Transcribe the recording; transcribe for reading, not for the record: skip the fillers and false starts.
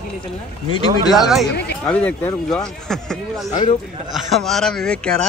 मीठी मीठी भाई अभी देखते हैं, रुक जाओ अभी रुक। हमारा विवेक कह रहा है।